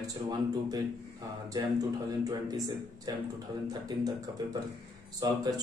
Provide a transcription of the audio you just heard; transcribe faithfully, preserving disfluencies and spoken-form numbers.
Lecture one two पे jam two thousand twenty से jam two thousand thirteen तक का पेपर सॉल्व कर।